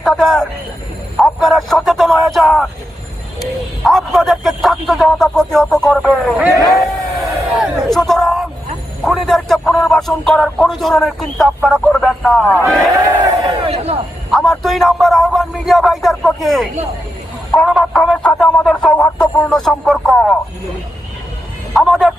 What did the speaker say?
তাদের আপনারা সচেতন হয়ে যান, আপনাদেরকে ছাত্র জনতা প্রতিহত করবে। সুতরাং খুনিদেরকে পুনর্বাসন করার কোন ধরনের চিন্তা আপনারা করবেন না। আমার 2 নম্বর আহ্বান মিডিয়া ভাইদের প্রতি, গণমাধ্যমের সাথে আমাদের সৌহার্দ্যপূর্ণ সম্পর্ক, আমাদের।